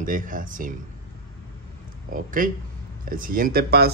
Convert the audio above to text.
Bandeja SIM. Ok, el siguiente paso.